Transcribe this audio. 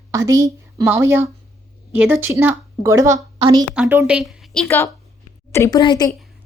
అది మావయ్య ఏదో చిన్న గొడవ అని అంటుంటే ఇక త్రిపుర అయితే.